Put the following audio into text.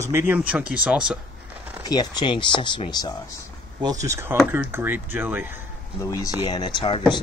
Medium chunky salsa. P.F. Chang's sesame sauce. Welch's Concord grape jelly. Louisiana tartar.